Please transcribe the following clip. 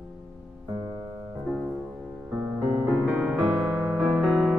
(no speech)